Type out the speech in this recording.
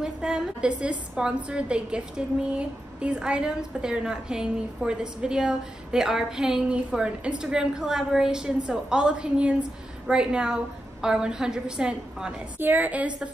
With them. This is sponsored. They gifted me these items, but they are not paying me for this video. They are paying me for an Instagram collaboration, so all opinions right now are 100% honest. Here is the